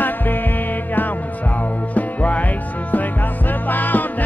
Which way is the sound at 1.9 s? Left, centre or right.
Left.